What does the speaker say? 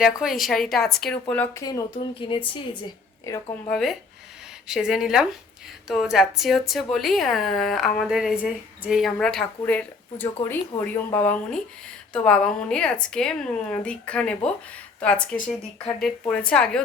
দেখো এই শাড়িটা আজকের উপলক্ষেই নতুন কিনেছি, এই যে এরকমভাবে সেজে নিলাম। তো যাচ্ছি হচ্ছে বলি, আমাদের এই যে যেই আমরা ঠাকুরের পুজো করি হরিওম বাবামুনি, তো বাবামুনির আজকে দীক্ষা নেব। তো আজকে সেই দীক্ষার ডেট পড়েছে, আগেও।